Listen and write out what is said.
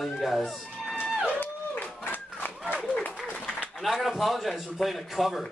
You guys. I'm not going to apologize for playing a cover.